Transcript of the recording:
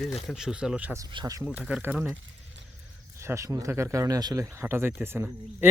দেখেন সুচালো শ্বাসমূল থাকার কারণে আসলে হাঁটা যাইতেছে না।